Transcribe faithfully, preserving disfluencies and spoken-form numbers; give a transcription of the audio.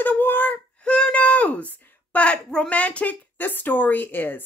The war? Who knows? But romantic the story is.